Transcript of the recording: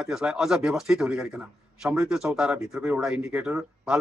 त्यसलाई अझ व्यवस्थित हुने गरिकन समृद्ध चौताराभित्रको एउटा इन्डिकेटर बाल।